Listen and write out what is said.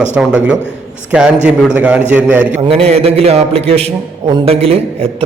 പ്രശ്നമുണ്ടെങ്കിലോ scan ചെയ്യുമ്പോൾ ഇവിടുന്ന് കാണിച്ചു തരുന്നതായിരിക്കും. അങ്ങനെ ഏതെങ്കിലും ആപ്ലിക്കേഷൻ ഉണ്ടെങ്കിൽ എത്ര